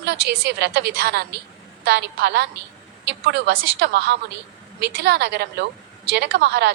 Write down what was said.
చేసే వ్రత విధానాన్ని, దాని ఫలాన్ని ఇప్పుడు వశిష్ఠ మహాముని మిథిలా నగరంలో జనక మహారాజు.